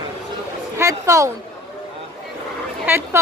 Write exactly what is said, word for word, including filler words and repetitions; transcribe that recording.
Headphone. Headphone.